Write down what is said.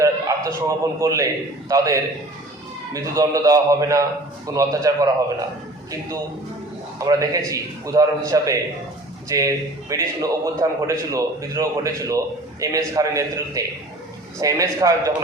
আত্মসমর্পণ করলে তাদের মৃত্যুদণ্ড দেওয়া হবে না, কোনো অত্যাচার করা হবে না। কিন্তু আমরা দেখেছি উদাহরণ হিসাবে যে ব্রিটিশ অভ্যুত্থান ঘটেছিল, বিদ্রোহ ঘটেছিল MS খানের নেতৃত্বে। সে MS খান যখন